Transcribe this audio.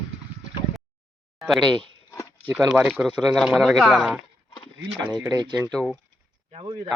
इकडे चिकन बारीक करू सुरेंद्र मनावर घेतला ना आणि इकडे चिंटू.